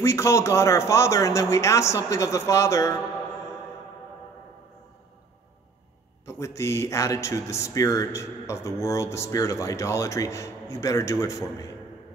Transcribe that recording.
We call God our Father, and then we ask something of the Father, but with the attitude, the spirit of the world, the spirit of idolatry, you better do it for me.